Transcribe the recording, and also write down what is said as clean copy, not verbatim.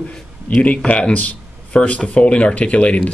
Unique patents. First, the folding articulating